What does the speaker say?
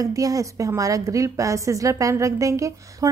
रख दिया है। इस पर हमारा grill sizzler pan रख देंगे। थोड़ा।